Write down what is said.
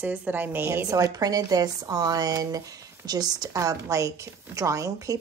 That I made. And so I printed this on just like drawing paper.